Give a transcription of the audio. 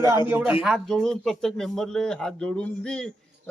आम्ही एवढे हात जोडून, प्रत्येक मेंबरले हात जोडून बी.